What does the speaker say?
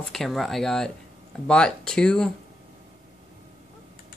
Off camera, I bought two.